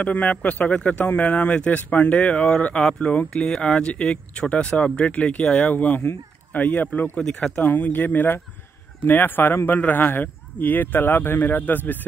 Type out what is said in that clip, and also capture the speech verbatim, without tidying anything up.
पे मैं आपका स्वागत करता हूं। मेरा नाम है रितेश पांडे और आप लोगों के लिए आज एक छोटा सा अपडेट लेके आया हुआ हूं। आइए आप लोगों को दिखाता हूं। ये मेरा नया फार्म बन रहा है। ये तालाब है मेरा दस बीस।